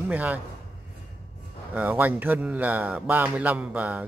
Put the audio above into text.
42. Hoành thân là 35 và.